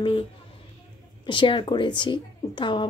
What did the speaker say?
আমি শেয়ার করেছি, তাও।